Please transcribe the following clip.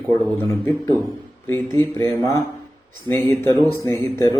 ಕೊಳ್ಳುವುದನ್ನು ಬಿಟ್ಟು ಪ್ರೀತಿ, ಪ್ರೇಮ, ಸ್ನೇಹಿತರು.